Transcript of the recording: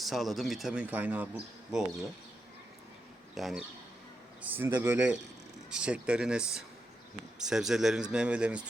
Sağladığım vitamin kaynağı bu oluyor. Yani sizin de böyle çiçekleriniz, sebzeleriniz, meyveleriniz.